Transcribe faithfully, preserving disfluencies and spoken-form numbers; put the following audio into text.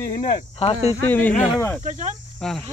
Mehnat. Haqiqiy mehnat. Ukajon. Mana.